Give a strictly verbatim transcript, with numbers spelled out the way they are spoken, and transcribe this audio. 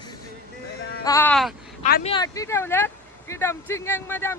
हा, आम्ही अटी ठेवल्यात की डमचिंग गँग मध्ये.